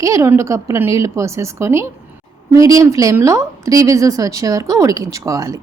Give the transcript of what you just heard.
2 కప్పుల నీళ్లు పోసేసుకొని మీడియం ఫ్లేమ్లో 3 విజిల్స్ వచ్చే వరకు ఉడికించుకోవాలి.